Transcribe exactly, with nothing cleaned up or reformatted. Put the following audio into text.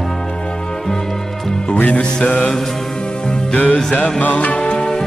Oui, nous sommes deux amants.